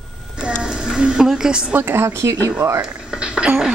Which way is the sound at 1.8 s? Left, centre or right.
Right.